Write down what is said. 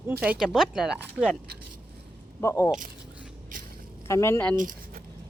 สงสัยจะเบิดแล้วล่ะเพื่อน บ่ออก คันแม่นอัน